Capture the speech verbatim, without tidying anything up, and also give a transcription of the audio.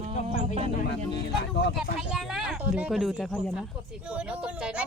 น้ำมันมีหลายก้อน แต่พญานาค ดูก็ดูแต่พญานาค ขวบสี่ขวบเนาะตกใจเนาะ